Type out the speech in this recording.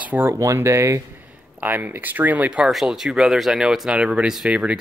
For it one day. I'm extremely partial to Two Brothers. I know it's not everybody's favorite.